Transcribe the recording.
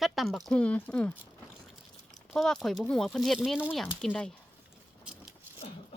กับตำบักหุ่ง เพราะว่าข่อยบ่ฮู้ว่าเพิ่นเฮ็ดเมนูหยังกินได้